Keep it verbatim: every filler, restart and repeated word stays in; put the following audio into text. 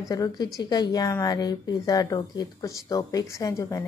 ज़रूर कीजिएगा। यह हमारे पिज़्ज़ा डो की कुछ दो पिक्स हैं जो मैंने।